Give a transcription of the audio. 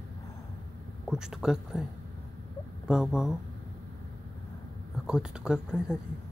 Кучето как прави? Бао, бао. А котето как прави, тати?